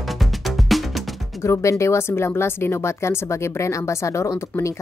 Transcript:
Grup band Dewa 19 dinobatkan sebagai brand ambassador untuk meningkatkan